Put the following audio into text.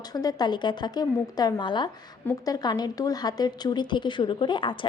পছন্দের তালিকায় থাকে মুক্তার মালা, মুক্তার কানের দুল, হাতের চুড়ি থেকে শুরু করে আচার।